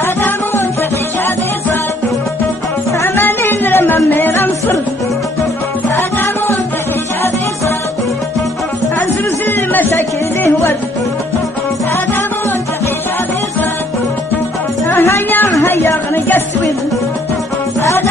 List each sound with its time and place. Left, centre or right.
0.0 s music: left
3.0 s music: left
9.8 s music: left
15.6 s a sound: left